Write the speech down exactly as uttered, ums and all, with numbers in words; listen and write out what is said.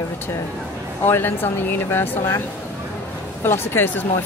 Over to Islands on the Universal app. Velocicoaster is my